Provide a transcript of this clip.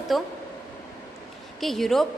હતો કે યુરોપ.